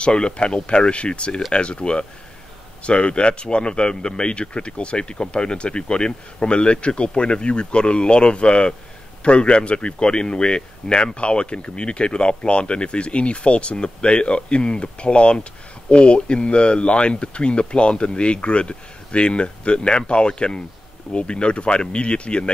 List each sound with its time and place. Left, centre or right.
0.0 s a man's voice: left